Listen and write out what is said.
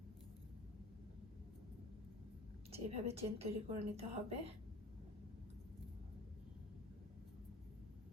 এইভাবে চেন তৈরি করে নিতে হবে।